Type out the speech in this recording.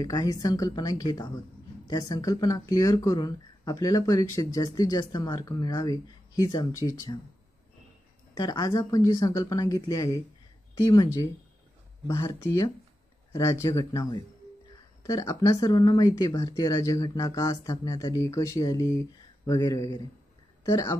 काही संकल्पना घेत आहोत. त्या संकल्पना क्लिअर करून आपल्याला परीक्षेत जास्तीत जास्त मार्क मिळावे हीच आमची इच्छा. तर आज आपण जी संकल्पना घेतली आहे ती म्हणजे भारतीय राज्यघटना होय. तर आपणा सर्वांना माहिती आहे भारतीय राज्यघटना का स्थापण्यात आली, कशी आली वगैरे वगैरे. तर.